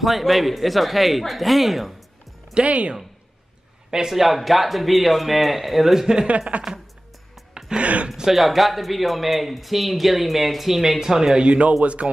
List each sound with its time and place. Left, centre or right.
0.0 s speech: centre
2.5 s speech: right
4.1 s speech: centre
6.2 s speech: right
7.7 s speech: right
8.3 s speech: centre
11.3 s speech: right